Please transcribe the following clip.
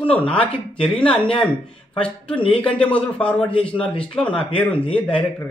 నాకు జరిగిన అన్యాయం ఫస్ట్ నీకంటే మొదలు ఫార్వర్డ్ చేసిన లిస్టులో నా పేరుంది డైరెక్టర్.